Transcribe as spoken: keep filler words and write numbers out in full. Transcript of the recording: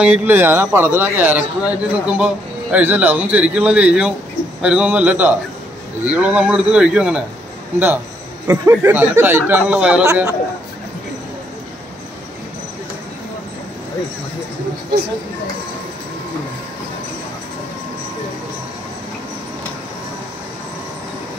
വാങ്ങിയിട്ടില്ല. ഞാൻ ആ പടത്തിൽ ആ ക്യാരക്ടറായിട്ട് നിൽക്കുമ്പോ കഴിച്ചല്ല. അതൊന്നും ശരിക്കുള്ള ലേഹ്യം മരുന്നൊന്നും അല്ല കേട്ടാ. ശരിക്കുള്ള നമ്മളെടുത്ത് കഴിക്കും അങ്ങനെ. എന്താ നല്ല ടൈറ്റാണല്ലോ വയറൊക്കെ.